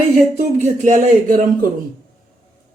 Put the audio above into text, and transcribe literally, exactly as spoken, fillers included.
हे तूप घेतलेलं आहे गरम करून.